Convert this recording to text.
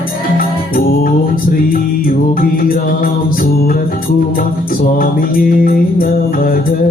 ஓம் ஸ்ரீ யோகிராம் சூரத்குமார் சுவாமியே நமக.